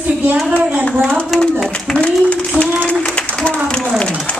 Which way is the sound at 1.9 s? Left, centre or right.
Left.